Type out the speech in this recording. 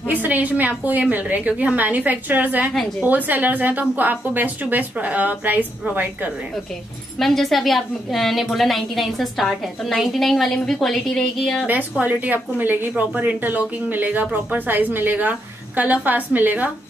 इस रेंज में आपको ये मिल रहे हैं, क्योंकि हम मैन्युफैक्चरर्स हैं, होलसेलर्स हैं, तो हमको आपको best to best price provide कर रहे हैं। ओके मैम, जैसे अभी आपने बोला 99 से स्टार्ट है, तो 99 वाले में भी क्वालिटी रहेगी या? बेस्ट क्वालिटी आपको मिलेगी, प्रॉपर इंटरलॉकिंग मिलेगा, प्रॉपर साइज मिलेगा, कलर फास्ट मिलेगा।